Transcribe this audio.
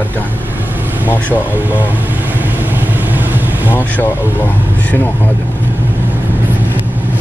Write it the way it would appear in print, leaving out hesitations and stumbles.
ما شاء الله ما شاء الله، شنو هذا؟